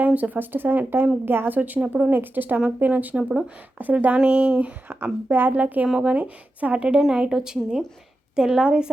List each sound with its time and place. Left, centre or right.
0.0 s a woman's voice: right
1.5 s speech: right
5.0 s speech: right
7.1 s a woman's voice: centre